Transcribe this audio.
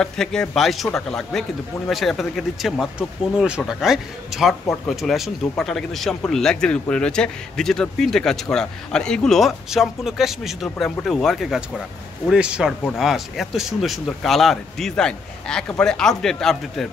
থেকে 2200 টাকা লাগবে, কিন্তু পূর্ণিমা শাড়ি আপনাদেরকে দিচ্ছে মাত্র 1500 টাকায়। ঝটপট করে চলে আসুন। দোপাট্টাটা কিন্তু সম্পূর্ণ লাক্সারির উপরে রয়েছে, ডিজিটাল প্রিন্টে কাজ করা, আর এগুলো সম্পূর্ণ কাশ্মীর সুতোর উপরে এমব্রয়ডারি ওয়ার্কে কাজ করা। ওরে সর্বনাশ, এত সুন্দর সুন্দর কালার ডিজাইন, একেবারে আপডেটের।